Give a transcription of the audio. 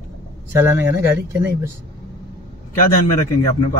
चलाने का ना गाड़ी क्या नहीं बस। क्या ध्यान में रखेंगे अपने को?